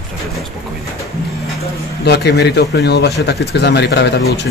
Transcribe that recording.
Takže som spokojný. Do akej miery to ovplyvnilo vaše taktické zámery práve tá vylúčenie?